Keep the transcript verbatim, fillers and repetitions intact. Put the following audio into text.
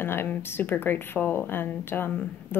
And I'm super grateful, and um,